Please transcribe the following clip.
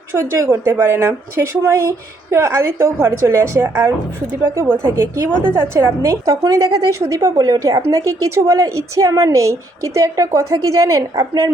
সহ্যই করতে পারে না। সে সময়ই আদিত্য ঘরে চলে আসে আর সুদীপাকে বলতে থাকে, কি বলতে চাচ্ছেন আপনি? তখনই দেখা যায় সুদীপা বলে ওঠে, আপনাকে কিছু বলার ইচ্ছে আমার নেই, কিন্তু একটা কথা কি জানেন, আপনার